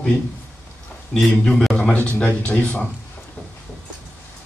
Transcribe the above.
Ni mjumbe wa kamati tendaji taifa.